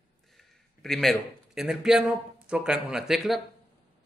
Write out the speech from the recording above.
Primero, en el piano tocan una tecla.